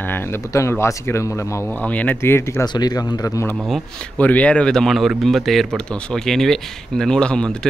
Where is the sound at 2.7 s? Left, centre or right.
Left.